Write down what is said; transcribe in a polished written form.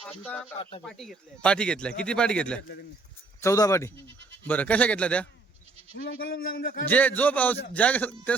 पाठी घेतल्या. किती पाठी घेतल्या? 14 पाठी. बरं, कशा घेतल्या त्या? जे जो भाव ज्या त्या.